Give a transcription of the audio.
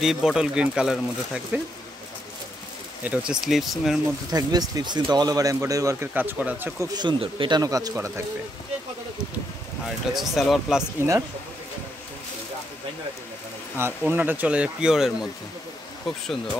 Deep bottle green কালারের মধ্যে থাকবে। এটা হচ্ছে স্লিভসের মধ্যে থাকবে। স্লিভস কিন্তু all over embroidery ওয়ার্কের কাজ করা আছে, খুব সুন্দর পেটানো কাজ করা থাকবে। আর এটা হচ্ছে সালোয়ার প্লাস ইনার। আর ওড়নাটা চলে যায় পিওরের মধ্যে, খুব সুন্দর।